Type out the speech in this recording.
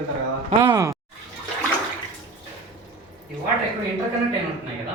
ఈ వాటర్ ఎక్కడ inter connect అయిన ఉంటున్నాయి కదా.